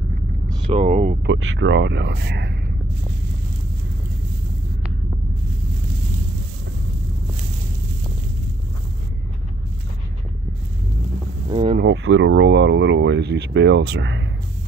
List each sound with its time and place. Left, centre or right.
0.7 s speech: right
1.2 s speech: right
11.5 s speech: centre
11.8 s speech: right